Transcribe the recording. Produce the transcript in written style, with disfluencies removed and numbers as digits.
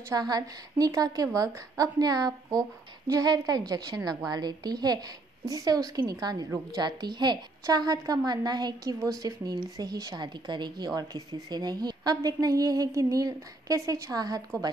चाहत निकाह के वक्त अपने आप को जहर का इंजेक्शन लगवा लेती है, जिससे उसकी निकाह रुक जाती है। चाहत का मानना है कि वो सिर्फ नील से ही शादी करेगी और किसी से नहीं। अब देखना ये है कि नील कैसे चाहत को।